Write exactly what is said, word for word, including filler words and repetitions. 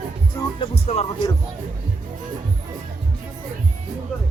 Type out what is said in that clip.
উঠলে বুঝতে পারবো কিরকম।